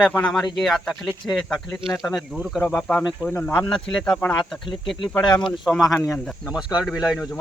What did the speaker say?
પણ અમારી જે આ તકલીફ છે એ તકલીફને તમે દૂર કરો બાપા. અમે કોઈનું નામ નથી લેતા, પણ આ તકલીફ કેટલી પડે અમને ચોમાસાની અંદર. નમસ્કાર, ભિલાઈ ન્યૂઝમાં.